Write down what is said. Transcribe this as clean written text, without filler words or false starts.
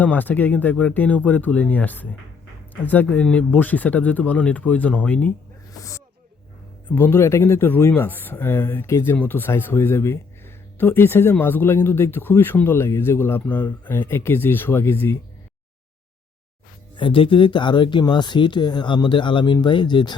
মাছটাকে কিন্তু একবারে টেনে উপরে তুলে নিয়ে আসছে। যাক, বড়শি সেট যেহেতু ভালো, নেট প্রয়োজন হয়নি। বন্ধুরা, এটা কিন্তু একটা রুই মাছ, কেজির মতো সাইজ হয়ে যাবে। তো এই সাইজের মাছগুলো কিন্তু দেখতে খুবই সুন্দর লাগে, যেগুলো আপনার 1 কেজি, 1.25 কেজি। দেখতে দেখতে আরও একটি মাছ হিট আমাদের আলামিন ভাই, যে।